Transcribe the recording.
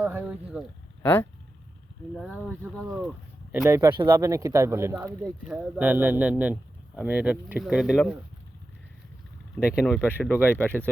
হ্যাঁ, এটা এই পাশে যাবে নাকি তাই বলেন। নেন নেন নেন নেন, আমি এটা ঠিক করে দিলাম। দেখেন ওই পাশে ডোগা এই পাশে।